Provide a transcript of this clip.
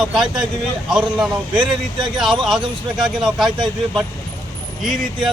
ನಾವು ಕಾಯ್ತಾ ಇದ್ದೀವಿ. ಅವರನ್ನ ನಾವು ಬೇರೆ ರೀತಿಯಾಗಿ ಆಗಮಿಸಬೇಕಾಗಿ ನಾವು ಕಾಯ್ತಾ ಇದ್ದೀವಿ. ಬಟ್ ಈ ರೀತಿಯ.